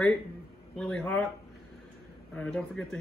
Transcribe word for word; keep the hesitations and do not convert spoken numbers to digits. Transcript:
Great, really hot. Uh, don't forget to